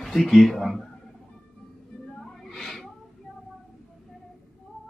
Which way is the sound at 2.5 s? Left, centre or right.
Centre.